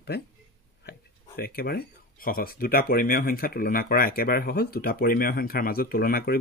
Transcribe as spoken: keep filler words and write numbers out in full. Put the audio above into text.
By five. একেবাৰে সহজ। দুটা পৰিমেয় সংখ্যা তুলনা কৰা একেবাৰে সহজ। দুটা পৰিমেয় সংখ্যাৰ মাজত তুলনা কৰিব।